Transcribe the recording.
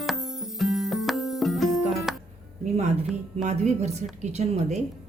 नमस्कार, मी माधवी, माधवी भरसट किचनमध्ये.